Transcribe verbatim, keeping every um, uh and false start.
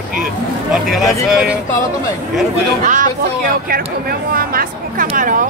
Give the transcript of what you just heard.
Aqui. Ó, tem E a gente vai lasanha. Visitar lá também. Quero ver. Ah, porque eu quero comer uma massa com camarão.